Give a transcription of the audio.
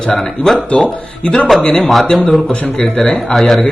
ವಿಚಾರಣೆ. ಇವತ್ತು ಇದ್ರ ಬಗ್ಗೆನೆ ಮಾಧ್ಯಮದವರು ಕ್ವಶನ್ ಕೇಳ್ತಾರೆ. ಯಾರಿಗೆ?